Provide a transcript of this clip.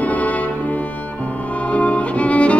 (no speech)